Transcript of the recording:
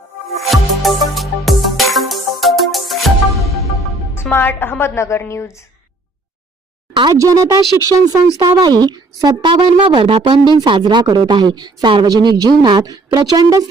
Smart Ahmednagar news. आज जनता शिक्षण संस्था वाई 57वा वर्धापन दिन साजरा करत आहे. सार्वजनिक जीवनात प्रचंड.